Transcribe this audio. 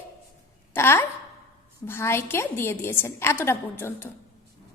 তার ভাইকে দিয়ে দিয়েছেন, এতটা পর্যন্ত।